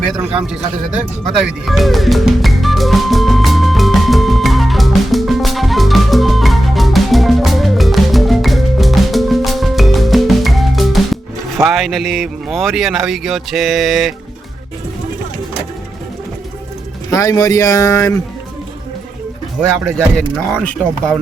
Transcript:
બે ત્રણ કામ છે, સાથે સાથે બતાવી દઈએ. ફાઇનલી મોરિયન આવી ગયો છે. હાય મોરિયન. હવે આપણે જઈએ નોન સ્ટોપ.